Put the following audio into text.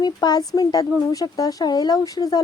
तुम्ही 5 मिनिटात बनवू शकता. शाळेला उशीर झाला.